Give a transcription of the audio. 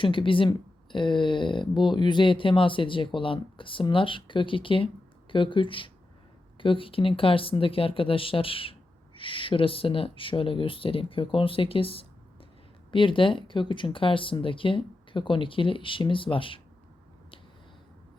Çünkü bizim bu yüzeye temas edecek olan kısımlar kök 2, kök 3, kök 2'nin karşısındaki arkadaşlar şurasını şöyle göstereyim. Kök 18. Bir de kök 3'ün karşısındaki kök 12 ile işimiz var.